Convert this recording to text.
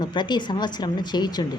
ప్రతి సంవత్సరమును చేయుచుండిరి.